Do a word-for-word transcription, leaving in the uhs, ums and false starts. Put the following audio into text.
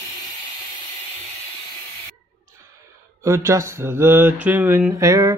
Adjust the driven air.